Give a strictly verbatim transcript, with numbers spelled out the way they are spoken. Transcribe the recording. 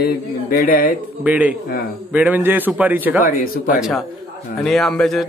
हे बेडे आहेत. बेडे. हा. बेडे म्हणजे सुपारीचे का? सुपारी, सुपारी. अच्छा, आणि हे आंब्याचे.